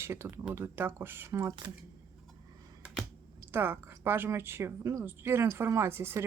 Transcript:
Ще тут будуть також мати. Так, паж мечів. Ну, збір інформації.